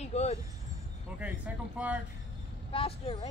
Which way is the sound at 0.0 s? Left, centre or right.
Left.